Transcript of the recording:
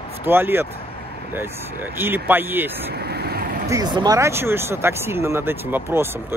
В туалет, блядь, или поесть. Ты заморачиваешься так сильно над этим вопросом? То